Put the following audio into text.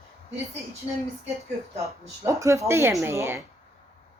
Birisi içine misket köfte atmışlar. O köfte Havuçlu. yemeği.